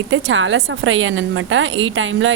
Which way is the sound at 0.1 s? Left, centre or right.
Right.